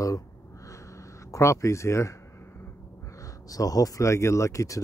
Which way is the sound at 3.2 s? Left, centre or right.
Left.